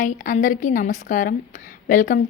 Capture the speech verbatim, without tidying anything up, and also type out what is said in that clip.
Hi, అందరికీ నమస్కారం. Welcome.